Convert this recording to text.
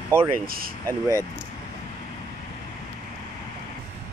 Orange and red.